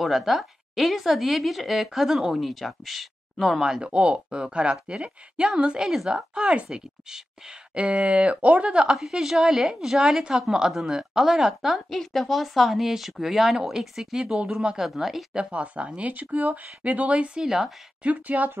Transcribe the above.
Orada Eliza diye bir kadın oynayacakmış normalde o karakteri. Yalnız Eliza Paris'e gitmiş. Orada da Afife Jale, Jale takma adını alaraktan ilk defa sahneye çıkıyor. Yani o eksikliği doldurmak adına ilk defa sahneye çıkıyor ve dolayısıyla Türk tiyatro